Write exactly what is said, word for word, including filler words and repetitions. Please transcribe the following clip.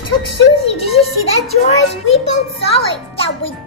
Took Susie. Did you see that, George? We both saw it. Yeah, we